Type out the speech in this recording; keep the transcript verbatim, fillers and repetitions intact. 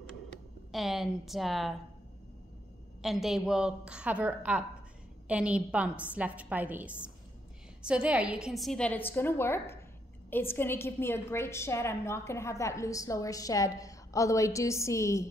and, uh, and they will cover up any bumps left by these. So there, you can see that it's gonna work. It's gonna give me a great shed. I'm not gonna have that loose lower shed, although I do see